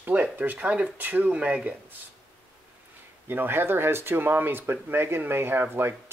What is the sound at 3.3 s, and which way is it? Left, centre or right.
Speech, right.